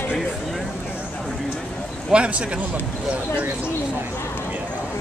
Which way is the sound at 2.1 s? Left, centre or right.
Right.